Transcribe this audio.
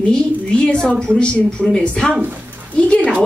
위에서 부르신 부름의 상, 이게 나와.